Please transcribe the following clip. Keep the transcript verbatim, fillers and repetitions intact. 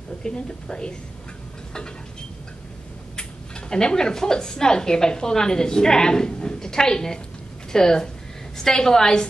Hook it into place. And then we're gonna pull it snug here by pulling onto this strap to tighten it, to stabilize.